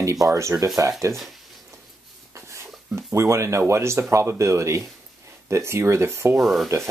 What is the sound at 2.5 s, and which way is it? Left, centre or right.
Speech, right.